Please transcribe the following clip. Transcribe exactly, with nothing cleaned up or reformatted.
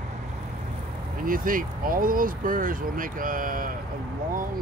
And you think all those birds will make a, a long